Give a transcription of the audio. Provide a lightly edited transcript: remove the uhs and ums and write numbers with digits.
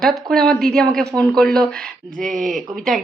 হঠাৎ করে আমার দিদি আমাকে ফোন করলো যে কবিতা।